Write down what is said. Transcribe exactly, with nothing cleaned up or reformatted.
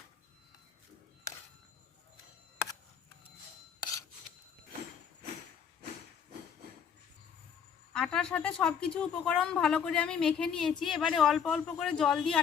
আটার সাথে সব কিছু উপকরণ ভালো করে আমি মেখে নিয়েছি। এবারে অল্প অল্প করে জল দিয়ে।